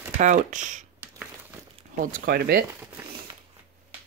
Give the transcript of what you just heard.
Pouch. Holds quite a bit.